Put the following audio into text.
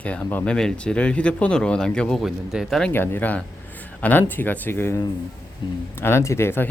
이렇게 한번 매매일지를 휴대폰으로 남겨보고 있는데, 다른 게 아니라 아난티가 지금 아난티에 대해서.